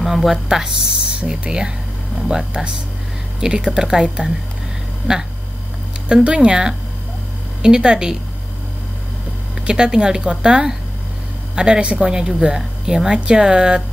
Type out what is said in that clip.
Membuat tas gitu ya, membuat tas. Jadi keterkaitan. Nah, tentunya ini tadi kita tinggal di kota, ada resikonya juga ya, macet.